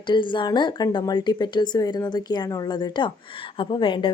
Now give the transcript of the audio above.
Petals ആണ് കണ്ടോ, multi petals വരുന്നതൊക്കെയാണ് ഉള്ളത് കേട്ടോ. അപ്പോൾ വേണ്ട.